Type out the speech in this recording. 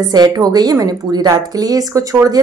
Set हो गई है। मैंने पूरी रात के लिए इसको छोड़ दिया।